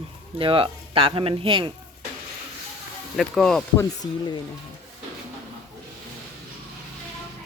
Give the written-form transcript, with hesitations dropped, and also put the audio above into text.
เดี๋ยวตากให้มันแห้ง แล้วก็พ่นสีเลยนะคะ